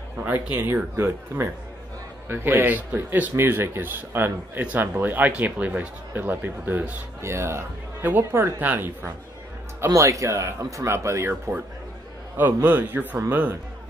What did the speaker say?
I can't hear good. Come here. Okay. Please, please. This music is it's unbelievable. I can't believe I let people do this. Yeah. Hey, what part of town are you from? I'm from out by the airport. Oh, Moon. You're from Moon.